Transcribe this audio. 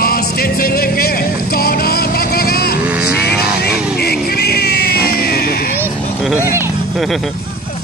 そして続くこの男が白井郁美。